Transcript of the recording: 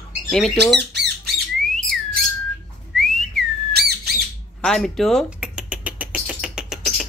Mittu, hi Mittu.